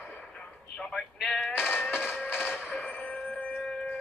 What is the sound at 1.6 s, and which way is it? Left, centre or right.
Music, left.